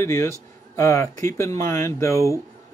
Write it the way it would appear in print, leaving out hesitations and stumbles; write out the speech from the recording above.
It is. Keep in mind, though,